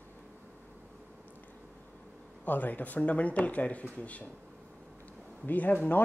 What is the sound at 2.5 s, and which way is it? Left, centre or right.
Speech, left.